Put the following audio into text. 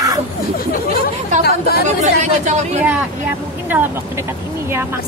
Kapan tuh bisa dibocorin? Ya, mungkin dalam waktu dekat ini ya.